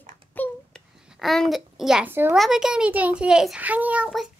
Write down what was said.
Pink. And yeah, so what we're going to be doing today is hanging out with